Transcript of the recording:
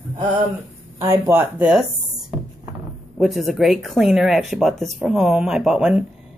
I bought this, which is a great cleaner. I actually bought this for home. I bought one.